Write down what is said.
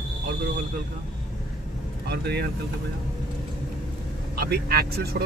और करो हल्का हल्का, और करिए हल्का हल्का भैया। अभी एक्सेल छोड़ो।